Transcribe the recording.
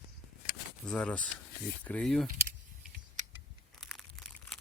Зараз відкрию.